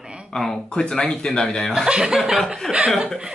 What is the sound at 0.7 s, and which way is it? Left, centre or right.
Speech, left.